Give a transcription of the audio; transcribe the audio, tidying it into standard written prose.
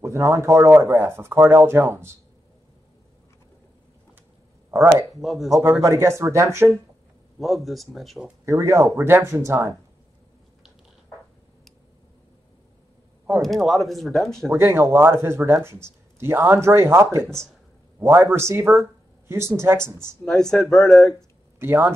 With an on-card autograph of Cardale Jones. All right. Love this. Hope everybody gets the redemption. Love this Mitchell. Here we go. Redemption time. Oh, we're getting a lot of his redemptions. We're getting a lot of his redemptions. DeAndre Hopkins, wide receiver, Houston Texans. Nice hit, verdict. DeAndre.